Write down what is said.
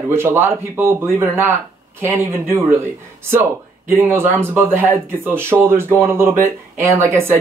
Which a lot of people, believe it or not, can't even do really. So getting those arms above the head gets those shoulders going a little bit, and like I said,